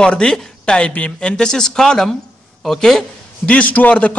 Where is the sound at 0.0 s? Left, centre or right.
Centre.